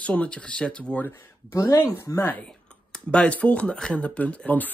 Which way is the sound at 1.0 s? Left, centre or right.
Left.